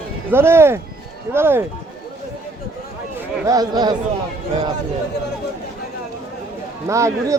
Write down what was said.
জানে ইধারে ব্যাস ব্যাস, হ্যাঁ, না ঘুরিয়ে।